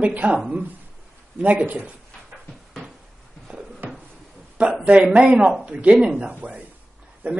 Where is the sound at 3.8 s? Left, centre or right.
Right.